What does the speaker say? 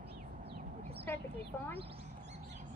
which is perfectly fine.